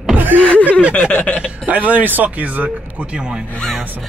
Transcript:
Ajde daj mi sok iz kutije moje, da ja sam.